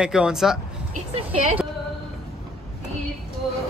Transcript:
Go inside. It's okay.